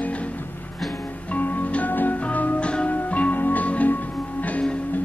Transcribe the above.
(no speech)